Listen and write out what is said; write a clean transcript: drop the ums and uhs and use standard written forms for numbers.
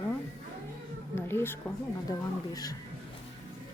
Диван, на ліжко, ну, на диван більше.